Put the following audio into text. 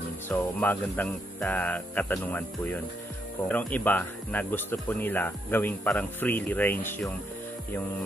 So magandang katanungan po yun. Kung merong iba na gusto po nila gawing parang free range yung